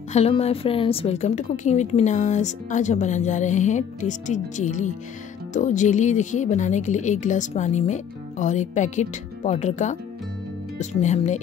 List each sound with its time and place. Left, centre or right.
0.1 s a woman's voice: centre